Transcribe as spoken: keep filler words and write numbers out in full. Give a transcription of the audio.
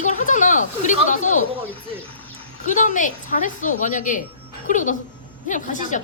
이걸 하잖아. 그리고 나서 넘어가겠지. 그 다음에 잘했어, 만약에. 그리고 나서 그냥 다시 시작.